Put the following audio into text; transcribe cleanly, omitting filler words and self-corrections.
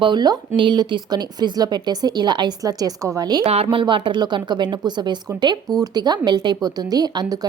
బౌల్లో నీళ్లు తీసుకొని ఫ్రిడ్జ్లో పెట్టేసి ఇలా ఐస్లా చేసుకోవాలి. నార్మల్ వాటర్లో కనుక వెన్నపూస వేసుకుంటే పూర్తిగా మెల్ట్ అయిపోతుంది. అందుకని.